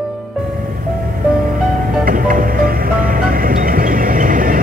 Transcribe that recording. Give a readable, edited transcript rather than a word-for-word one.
(no speech)